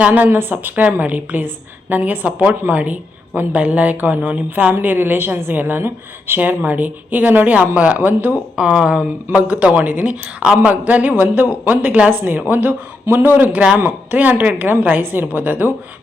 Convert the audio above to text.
ಚಾನಲ್ನ ಸಬ್ಸ್ಕ್ರೈಬ್ ಮಾಡಿ ಪ್ಲೀಸ್, ನನಗೆ ಸಪೋರ್ಟ್ ಮಾಡಿ. ಒಂದು ಬೆಲ್ ಐಕಾನು ನಿಮ್ಮ ಫ್ಯಾಮಿಲಿ ರಿಲೇಷನ್ಸ್ಗೆಲ್ಲನೂ ಶೇರ್ ಮಾಡಿ. ಈಗ ನೋಡಿ, ಒಂದು ಮಗ್ಗು ತೊಗೊಂಡಿದ್ದೀನಿ. ಆ ಮಗ್ಗಲ್ಲಿ ಒಂದು ಗ್ಲಾಸ್ ನೀರು, ಒಂದು 300 gram, 300 gram rice ಇರ್ಬೋದು ಅದು.